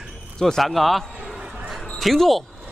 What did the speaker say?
做三个啊，停住。